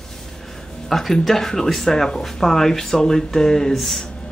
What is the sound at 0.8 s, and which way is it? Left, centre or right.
Speech, centre.